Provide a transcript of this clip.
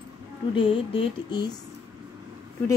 Today date is today.